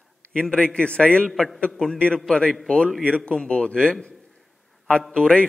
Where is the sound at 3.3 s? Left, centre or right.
Centre.